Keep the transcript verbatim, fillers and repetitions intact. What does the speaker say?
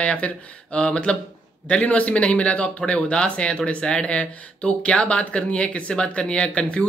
या फिर आ, मतलब दिल्ली यूनिवर्सिटी में नहीं मिला तो आप थोड़े उदास हैं, थोड़े सैड हैं, तो क्या बात करनी है, किससे बात करनी है, कंफ्यूज।